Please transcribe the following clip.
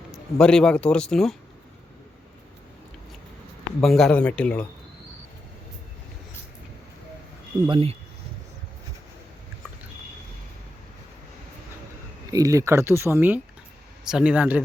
ಬರ್ರಿ, ಇವಾಗ ತೋರಿಸ್ತೀನಿ ಬಂಗಾರದ ಮೆಟ್ಟಿಲುಗಳು. ಬನ್ನಿ, ಇಲ್ಲಿ ಕಡತು ಸ್ವಾಮಿ ಸನ್ನಿಧಾನ ರೀ.